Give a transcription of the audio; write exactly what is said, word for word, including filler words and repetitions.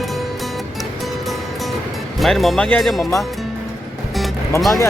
મારી મમ્મા ક્યાં છે? મમ્મા, મમ્મા ક્યાં?